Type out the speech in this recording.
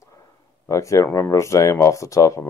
I can't remember his name off the top of